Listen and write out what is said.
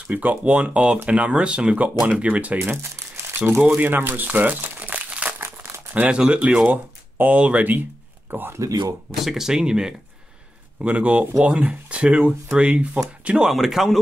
We've got one of Enamorus and we've got one of Giratina. So we'll go with the Enamorus first. And there's a Litleo already. God, Litleo, we're sick of seeing you, mate. We're going to go 1, 2, 3, 4. Do you know what? I'm going to count